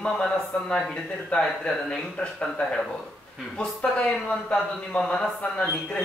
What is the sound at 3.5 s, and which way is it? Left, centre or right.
A man's voice, centre.